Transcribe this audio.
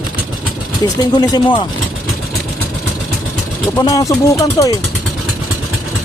Testing ko ni si Moa. Hindi pa na subukan to eh.